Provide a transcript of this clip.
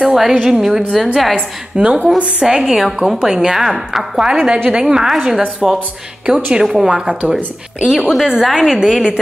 Celulares de R$ 1.200 não conseguem acompanhar a qualidade da imagem das fotos que eu tiro com o A14. E o design dele